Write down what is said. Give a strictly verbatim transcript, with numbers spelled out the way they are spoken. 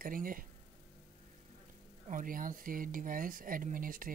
करेंगे और यहाँ से डिवाइस एडमिनिस्ट्रेटर।